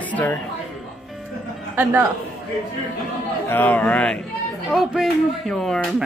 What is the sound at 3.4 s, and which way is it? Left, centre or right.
Speech, centre.